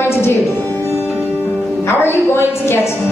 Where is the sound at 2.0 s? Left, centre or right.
Left.